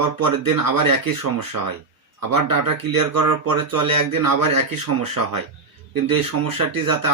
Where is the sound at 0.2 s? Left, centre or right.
Right.